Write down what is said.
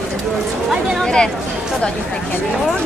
Gyere, odaadjuk neked.